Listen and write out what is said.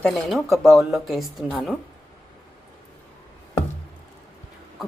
నేను ఒక బౌల్లోకి వేస్తున్నాను. ఒక